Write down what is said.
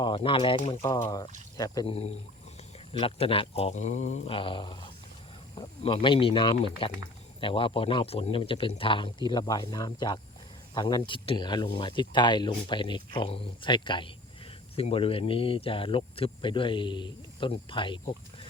หน้าแล้งมันก็จะเป็น ลักษณะของ มันไม่มีน้ำเหมือนกัน แต่ว่าพอหน้าฝนเนี่ยมันจะเป็นทางที่ระบายน้ำจาก ทางด้านทิศเหนือลงมาทิศใต้ลงไปในคลองไส้ไก่ ซึ่งบริเวณนี้จะรกทึบไปด้วยต้นไผ่พวก